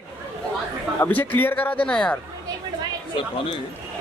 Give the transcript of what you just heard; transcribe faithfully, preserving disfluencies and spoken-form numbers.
अभिषेक clear करा देना यार। सर कौन है?